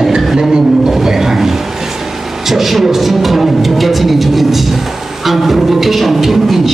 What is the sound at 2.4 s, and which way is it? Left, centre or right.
Music, centre.